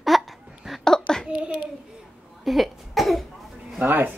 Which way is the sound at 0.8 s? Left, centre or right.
Centre.